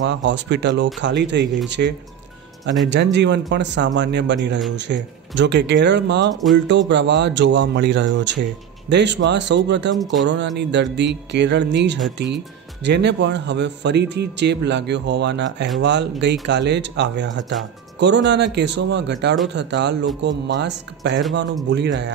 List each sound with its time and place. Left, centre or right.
0.0 s speech: right